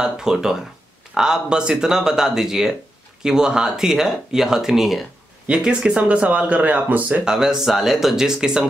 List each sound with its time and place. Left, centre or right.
0.0 s speech: centre
5.5 s speech: centre
7.2 s speech: centre